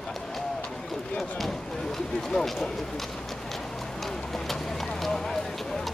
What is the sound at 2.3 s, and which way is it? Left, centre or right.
Speech, centre.